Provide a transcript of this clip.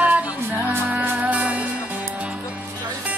Na.